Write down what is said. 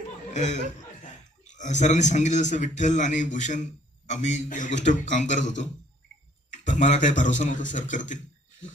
सरांनी सांगितलं जसं विठ्ठल आणि भूषण, आम्ही या गोष्टीवर काम करत होतो, पण मला काही भरोसा नव्हता सर करतील.